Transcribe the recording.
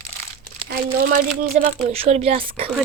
Yani normal dediğinize bakmayın. Şöyle biraz kıvır.